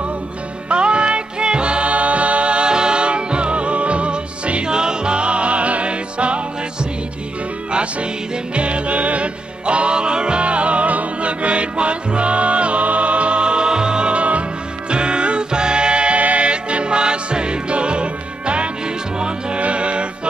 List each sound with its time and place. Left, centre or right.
0.7 s music: right